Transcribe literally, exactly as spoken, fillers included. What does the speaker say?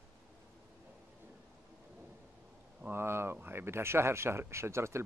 واو، هاي بدها شهر، شهر شجرة.